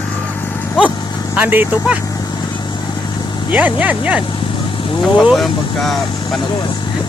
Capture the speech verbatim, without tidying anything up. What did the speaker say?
Oh, andito pa. Yan, yan, yan. Oh. Ako yung pagka panot ko.